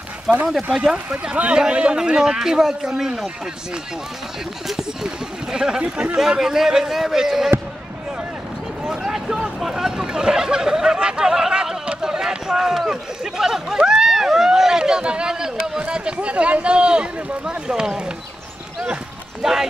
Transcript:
¿Para dónde? ¿Para allá? Para allá. El camino, aquí va el camino, pendejo. Leve, leve, leve. Borrachos, pagando, borrachos, borracho, borracho, borracho. Sí, para, güey. Borracho pagando, otro borracho cargando. Viene mamando. Ya.